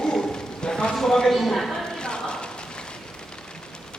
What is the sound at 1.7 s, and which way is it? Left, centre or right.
Rain on surface, left.